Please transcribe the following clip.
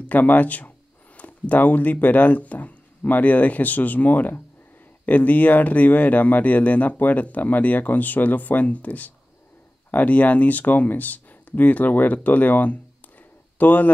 Camacho, Dauli Peralta, María de Jesús Mora, Elías Rivera, María Elena Puerta, María Consuelo Fuentes, Arianis Gómez, Luis Roberto León, todas las